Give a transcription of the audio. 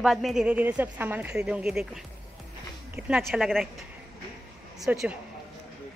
बाद में धीरे धीरे सब सामान खरीदूंगी। देखो, कितना अच्छा लग रहा है, सोचो।